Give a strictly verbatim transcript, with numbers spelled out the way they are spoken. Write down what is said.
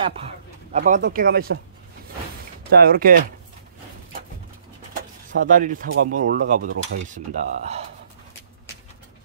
아파. 아빠가 또 가만 있어. 자, 이렇게 사다리를 타고 한번 올라가 보도록 하겠습니다.